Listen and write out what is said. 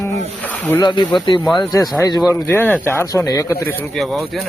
ગુલાબી પત્તી માલ છે, સાઈઝ વાળું છે ને, 431 રૂપિયા ભાવ થયો ને.